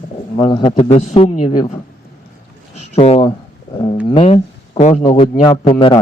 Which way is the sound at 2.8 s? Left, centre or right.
Left.